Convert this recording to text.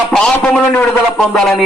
పాపము నుండి విడుదల పొందాలని.